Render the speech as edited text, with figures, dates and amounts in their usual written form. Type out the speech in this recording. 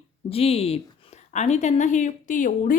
Jeep. आणि त्यांना ही युक्ती एवढी.